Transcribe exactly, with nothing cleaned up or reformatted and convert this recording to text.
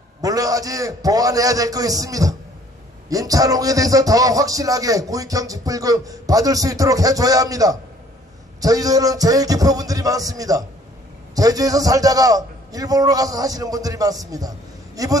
물론 아직 보완해야 될 거 있습니다. 임차농에 대해서 더 확실하게 공익형 직불금 받을 수 있도록 해줘야 합니다. 제주도에는 제일기포분들이 많습니다. 제주에서 살다가 일본으로 가서 사시는 분들이 많습니다. 이분